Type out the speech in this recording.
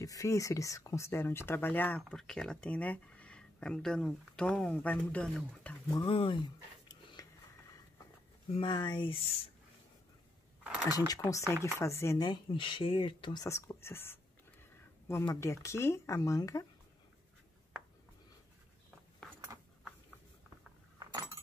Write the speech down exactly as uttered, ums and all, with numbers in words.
Difícil, eles consideram de trabalhar, porque ela tem, né, vai mudando o tom, vai mudando o tamanho. Mas a gente consegue fazer, né, enxerto, essas coisas. Vamos abrir aqui a manga.